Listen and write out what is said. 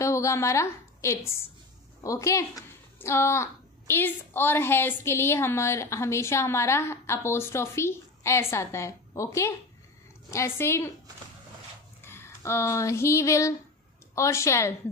पे होगा हमारा it's. Okay, is और हैज के लिए हमेशा हमारा अपोस्ट्रोफी एस आता है। ओके, ऐसे he will और शैल।